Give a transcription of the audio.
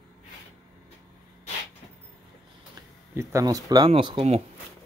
Aquí están los planos, como.